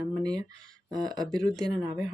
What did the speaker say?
ನಮ್ಮ ಮನೆಯ ಅಭಿವೃದ್ಧಿಯನ್ನು ನಾವೇ.